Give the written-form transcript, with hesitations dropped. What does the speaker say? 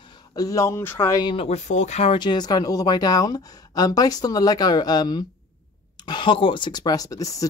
A long train with four carriages going all the way down. Based on the Lego Hogwarts Express, but this is a